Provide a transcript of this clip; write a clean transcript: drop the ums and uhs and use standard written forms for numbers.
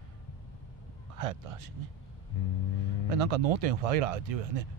流行ったらしいね。なんか脳天ファイラーって言うやね。